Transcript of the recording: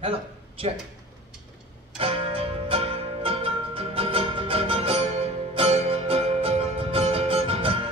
Hello, check.